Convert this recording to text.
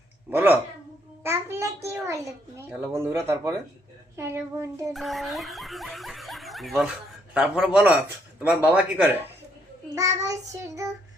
বলো। তারপরে কি বলো তুমি? হ্যালো বন্ধুরা, তারপরে? হ্যালো বন্ধুরা। বলো, তারপরে বলো, তোমার বাবা কি করে? বাবা শুধু।